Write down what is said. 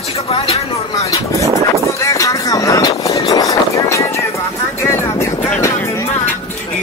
Chica paranormal, no la puedo dejar jamás. Que me lleva a que la vea cada vez más.